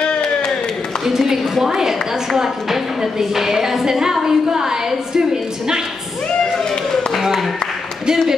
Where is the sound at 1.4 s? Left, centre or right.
Centre.